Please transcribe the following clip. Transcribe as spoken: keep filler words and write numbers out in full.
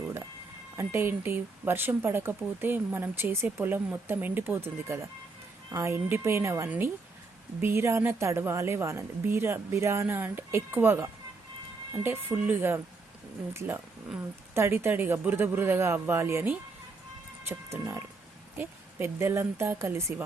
కూడా. అంటే ఏంటి? వర్షం పడకపోతే మనం చేసే పొలం మొత్తం ఎండిపోతుంది కదా. ఆ ఎండిపోయినవన్నీ బీరాన తడవాలే వాన. బీరా బిరాన అంటే ఎక్కువగా, అంటే ఫుల్గా ఇట్లా తడి తడిగా, బురద బురదగా అవ్వాలి అని చెప్తున్నారు. ఓకే, పెద్దలంతా కలిసి.